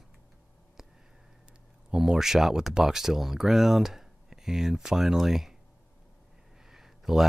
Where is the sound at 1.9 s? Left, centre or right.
Centre.